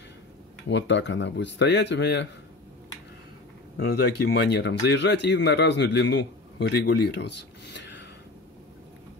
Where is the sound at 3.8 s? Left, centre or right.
Left.